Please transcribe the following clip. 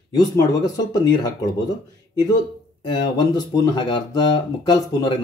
Use ಮಾಡುವಾಗ ಸ್ವಲ್ಪ ನೀರು ಹಾಕ್ಕೊಳ್ಬೋದು. ಇದು ಒಂದು ಸ್ಪೂನ್ ಹಾಗೆ ಅರ್ಧ ಮುಕ್ಕಾಲು ಸ್ಪೂನ್ವರೆಗೆ.